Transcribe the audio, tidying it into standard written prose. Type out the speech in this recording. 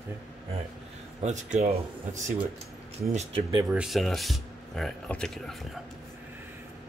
All right, let's go. Let's see what Mr. Bibber sent us. All right, I'll take it off now.